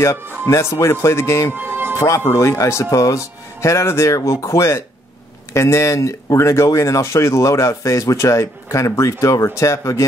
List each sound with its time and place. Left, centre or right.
0.5 s speech: left
1.5 s music: right
2.0 s speech: left